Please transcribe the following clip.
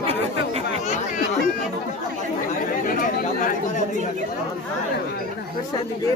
प्रसादी।